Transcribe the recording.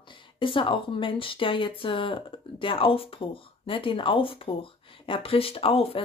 Ist er auch ein Mensch, der jetzt der Aufbruch, ne, den Aufbruch, er bricht auf, er